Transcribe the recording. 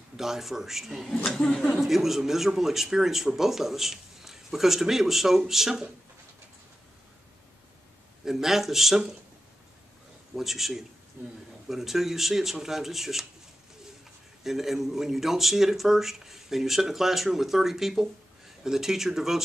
Die first. It was a miserable experience for both of us because to me it was so simple. And math is simple once you see it. But until you see it, sometimes it's just, and when you don't see it at first, and you sit in a classroom with 30 people, and the teacher devotes